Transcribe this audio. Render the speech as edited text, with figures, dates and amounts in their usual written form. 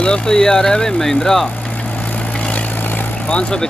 दोस्तों ये आ रहा है भाई महिंद्रा 500।